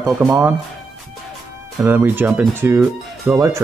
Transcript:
Pokemon. And then we jump into the Electrode.